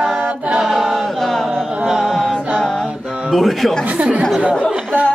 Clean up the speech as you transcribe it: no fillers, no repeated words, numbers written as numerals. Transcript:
노래가 없어.